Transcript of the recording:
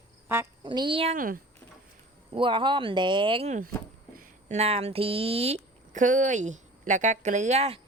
ผักเนียง หัวหอมแดง น้ำทีเคย แล้วก็เกลือ